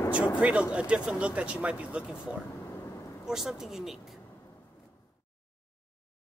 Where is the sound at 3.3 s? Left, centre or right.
Centre.